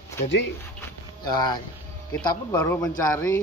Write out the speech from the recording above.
Jadi ya, kita pun baru mencari.